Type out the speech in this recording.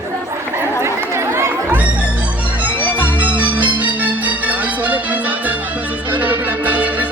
Dance वाले please आ जाए वापस, इस गाने पे भी आप डांस कर।